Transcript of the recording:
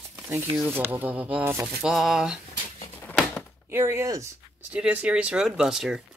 Thank you, blah, blah, blah, blah, blah, blah, blah, blah. Here he is, Studio Series Roadbuster.